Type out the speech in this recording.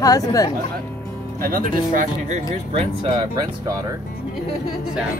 Husband. Another distraction here. Here's Brent's daughter, Sammy.